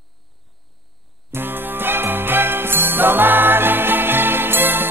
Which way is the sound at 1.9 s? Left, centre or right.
Right.